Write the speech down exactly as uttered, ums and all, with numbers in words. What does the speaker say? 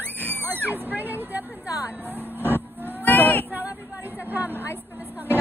Oh, she's bringing Dippin' Dots. Wait. So tell everybody to come. Ice cream is coming.